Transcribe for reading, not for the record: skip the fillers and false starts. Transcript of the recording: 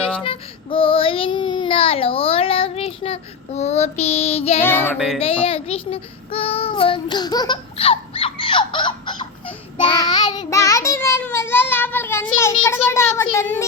కృష్ణ గోవింద లోల కృష్ణ గోపీ జన ఉదయ కృష్ణ గోవింద. డాడీ, నేను మళ్ళీ లోపలికి ఇక్కడ కూడా ఒకటి ఉంది.